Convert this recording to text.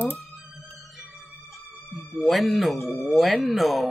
Bueno, bueno.